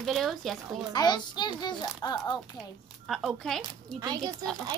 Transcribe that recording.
Videos? Yes, please. I just give this okay. Okay. You think I give this.